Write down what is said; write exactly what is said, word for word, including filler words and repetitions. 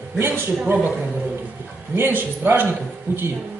Меньше пробок на дороге, меньше стражников в пути.